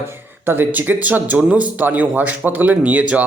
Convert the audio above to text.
তাদের চিকিৎসার জন্য স্থানীয় হাসপাতালে নিয়ে যাওয়া।